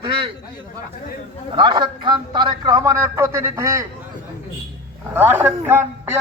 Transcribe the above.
রাশেদ খান তারেক রহমানের প্রতিনিধি, রাশেদ খান।